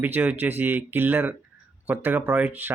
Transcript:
వచ్చేసి కిల్లర్ కొత్తగా ప్రాజెక్ట్.